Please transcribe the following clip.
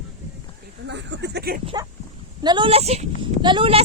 Nalula si. Nalula.